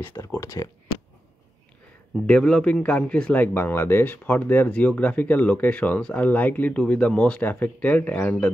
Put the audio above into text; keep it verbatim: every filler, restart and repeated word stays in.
বিস্তার করছে। Developing countries like Bangladesh, for their geographical locations, are likely to be the most affected and.